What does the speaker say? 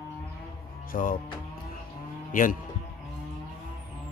So, yun.